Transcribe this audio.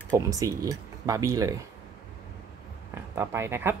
ผมสีบาร์บี้เลย ต่อไปนะครับ